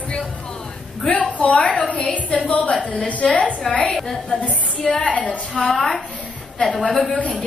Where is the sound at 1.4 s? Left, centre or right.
Left.